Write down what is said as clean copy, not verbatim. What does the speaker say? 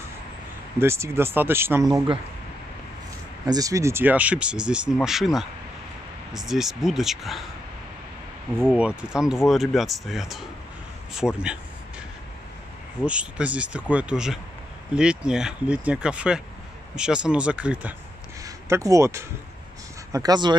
Достиг достаточно много. А здесь, видите, я ошибся. Здесь не машина, здесь будочка. Вот. И там двое ребят стоят в форме. Вот что-то здесь такое тоже летнее кафе. Сейчас оно закрыто. Так вот, оказывается,